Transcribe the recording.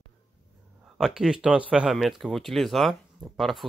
Aqui estão as ferramentas que eu vou utilizar: